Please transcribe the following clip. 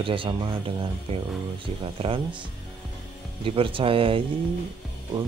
Bekerjasama dengan PO Siva Trans dipercayai.